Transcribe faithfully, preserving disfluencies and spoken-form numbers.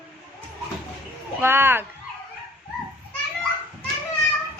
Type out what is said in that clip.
વાઘ.